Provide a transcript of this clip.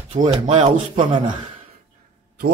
To je moja uspomena. To